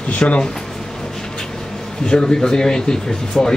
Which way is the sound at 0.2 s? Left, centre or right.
Left.